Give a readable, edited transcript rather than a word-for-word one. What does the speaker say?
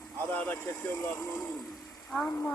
Ara ara kesiyorlar mı onu bilmiyorum. Ama.